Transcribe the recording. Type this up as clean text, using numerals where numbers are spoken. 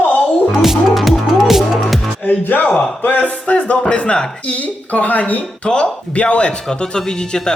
Ej, działa! To jest dobry znak. I, kochani, to białeczko, to co widzicie teraz.